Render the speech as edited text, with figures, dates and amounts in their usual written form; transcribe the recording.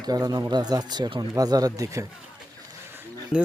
কারণ আমরা যাচ্ছি এখন বাজারের দিকে।